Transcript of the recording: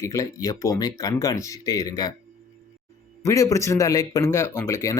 எப்போவுமே கண்காணிச்சுக்கிட்டே இருங்க. வீடியோ பிடிச்சிருந்தா லைக் பண்ணுங்கள். உங்களுக்கு என்ன